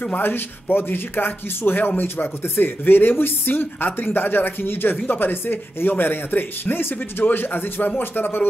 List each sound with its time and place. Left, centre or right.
0.2 s speech: left